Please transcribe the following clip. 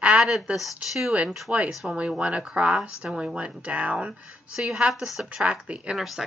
Added this 2 in twice when we went across and we went down. So you have to subtract the intersection.